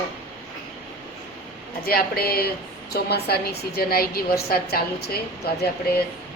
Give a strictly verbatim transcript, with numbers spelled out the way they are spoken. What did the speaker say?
આજે આપણે ચોમાસાની સિઝન આવી ગઈ, વરસાદ ચાલુ છે, તો આજે આપણે.